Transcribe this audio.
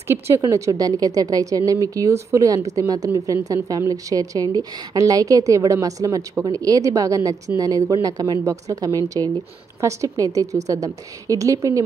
Skip చేయకుండా చూడడానికి అయితే ట్రై చేయండి. మీకు యూస్ఫుల్గా అనిపిస్తే మాత్రం మీ ఫ్రెండ్స్ అండ్ ఫ్యామిలీకి షేర్ చేయండి. అండ్ లైక్ అయితే ఇవ్వడం అసలు మర్చిపోకండి. ఏది బాగా నచ్చింది అనేది కూడా నా కమెంట్ బాక్స్లో కమెంట్ చేయండి. ఫస్ట్ టిప్ని అయితే చూసేద్దాం. ఇడ్లీ పిండి.